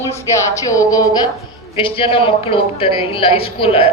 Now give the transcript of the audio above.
ಸ್ಕೂಲ್ಸ್ಗೆ ಆಚೆ ಹೋಗೋವಾಗ ಎಷ್ಟು ಜನ ಮಕ್ಕಳು ಹೋಗ್ತಾರೆ ಇಲ್ಲ ಹೈಸ್ಕೂಲ್.